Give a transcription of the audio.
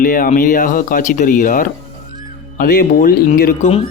அமைதியாக காட்சி தருகிறார். அதேபோல் இங்கிருக்கும்.